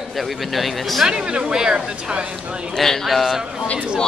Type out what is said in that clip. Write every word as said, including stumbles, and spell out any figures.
That we've been doing this. I'm not even aware of the time. Like, And uh,